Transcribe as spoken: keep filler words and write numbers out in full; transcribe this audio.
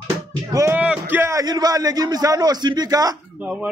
Boke ayili ba legimisa no simbika.